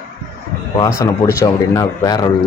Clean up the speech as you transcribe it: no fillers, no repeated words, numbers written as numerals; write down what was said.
வாசனை பிடிச்சோம் அப்படின்னா வேறு.